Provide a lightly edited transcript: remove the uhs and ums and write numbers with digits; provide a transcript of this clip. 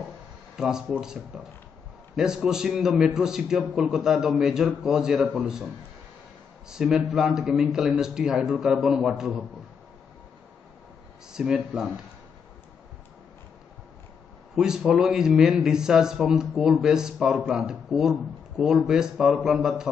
Transport sector. Next question, in the metro city of Kolkata, the major cause air pollution? Cement plant, chemical industry, hydrocarbon, water vapor. Cement plant. Which following is main discharge from coal based power plant? Coal based power plant ବା।